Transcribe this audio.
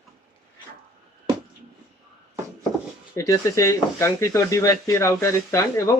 এটি হচ্ছে সেই কাঙ্ক্ষিত ডিভাইসটি, রাউটার স্ট্যান্ড এবং